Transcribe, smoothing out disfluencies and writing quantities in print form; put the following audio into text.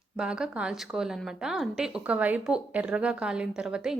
బాగా కాల్చుకోవాలన్నమాట. అంటే ఒకవైపు ఎర్రగా కాలిన తర్వాత.